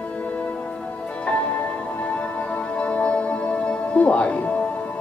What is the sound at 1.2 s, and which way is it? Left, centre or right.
Music, left.